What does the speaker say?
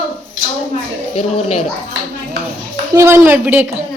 ಇವ್ರು ಮೂರನೇವರು. ನೀವೊಂದು ಮಾಡಿಬಿಡಿ ಅಕ್ಕ.